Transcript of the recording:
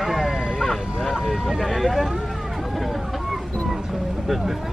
Man, that is amazing.